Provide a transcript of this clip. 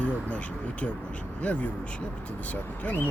Є обмеження. Яке обмеження? Я віруючий, я п'ятидесятник, я не можу.